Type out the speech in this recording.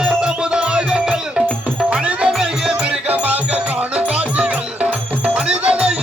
சமுதாயங்கள் மனிதனையே மிருகமாக காணும் காட்சிகள், மனிதனையே.